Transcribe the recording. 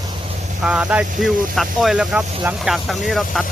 ได้คิวตัดอ้อยแล้วครับ หลังจากทางนี้เราตัด